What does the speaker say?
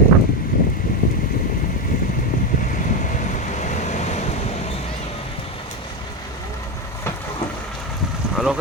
เอาลง